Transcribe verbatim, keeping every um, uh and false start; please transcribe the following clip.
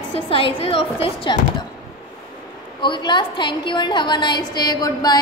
Exercises of this chapter. Okay class, thank you and have a nice day. Goodbye.